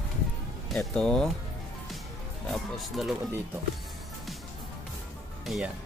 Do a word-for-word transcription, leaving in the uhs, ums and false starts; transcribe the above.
Ito. Tapos dalawa dito. Ayan.